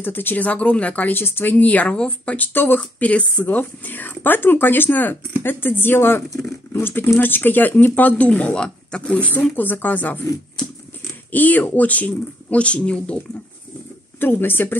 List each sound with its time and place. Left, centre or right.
0.0 s speech: left
1.1 s speech: left
2.3 s speech: left
9.6 s speech: left
11.3 s speech: left
14.2 s speech: left